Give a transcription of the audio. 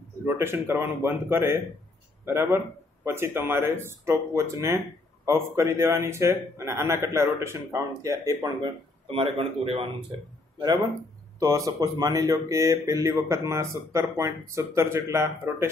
Rotation કરવાનું બંધ કરે, બરાબર, પછી તમારે સ્ટોપ વોચને ઓફ કરી દેવાની છે અને આના કેટલા રોટેશન કાઉન્ટ થયા એ પણ તમારે ગણતું રહેવાનું છે, બરાબર. તો સપોઝ માની લો કે પહેલી વખતમાં 17.17 જેટલા રોટેશન.